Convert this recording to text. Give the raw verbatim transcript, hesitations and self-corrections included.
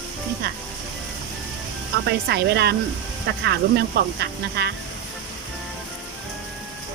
นี่ค่ะ เอาไปใส่เวลาตะขาบหรือแมงป่องกัดนะคะ